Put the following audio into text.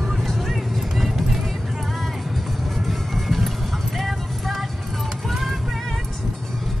Foolish dreams you made me cry. I'm never frightened nor worried.